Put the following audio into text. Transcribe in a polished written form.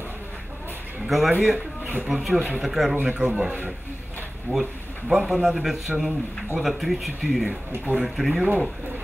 В голове, чтобы получилась вот такая ровная колбаска. Вот. Вам понадобится, ну, года 3-4 упорных тренировок.